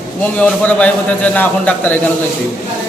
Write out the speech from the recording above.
বমি হওয়ার পরে ভাই বলতেছে না, এখন ডাক্তার এখানে যাইতে হইব।